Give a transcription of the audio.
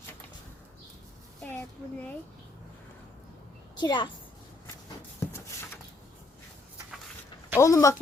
Bu ne? Kiraz. Oğlum bak.